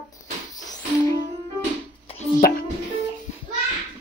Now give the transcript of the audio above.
Bah.